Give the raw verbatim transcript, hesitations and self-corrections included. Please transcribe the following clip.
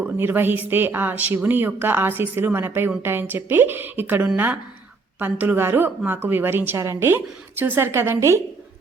నిర్వహిస్తే ఆ శివుని యొక్క ఆశీస్సులు మనపై ఉంటాయని చెప్పి ఇక్కడున్న పంతులు గారు మాకు వివరించారండి. చూసారు కదండి.